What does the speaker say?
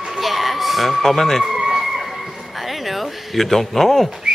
Yes. How many? I don't know. You don't know?